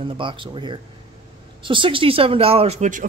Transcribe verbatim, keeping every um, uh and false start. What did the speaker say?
In the box over here. So sixty-seven dollars, which,